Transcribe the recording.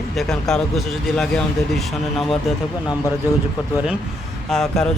দেখেন, কারো কিছু যদি লাগে আমাদের ডিসক্রিপশনে নাম্বার দেওয়া থাকবে, নাম্বারে যোগাযোগ করতে পারেন। আর কারো।